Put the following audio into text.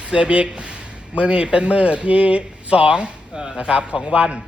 เซบิก มือนี้เป็นมือที่2นะครับของวัน